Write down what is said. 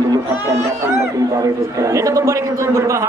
Lepaskan datang dari Itu kembali kita berbahaya.